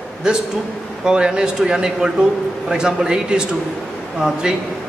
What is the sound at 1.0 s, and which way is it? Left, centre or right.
A man's voice, centre.